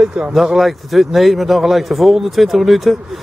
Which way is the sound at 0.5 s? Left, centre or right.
Centre.